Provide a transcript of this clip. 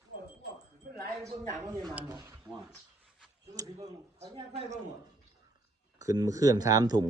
มันหลายเบิ่งอย่างมันยังมันเนาะ ขึ้นเมื่อคืน 3 ทุ่ม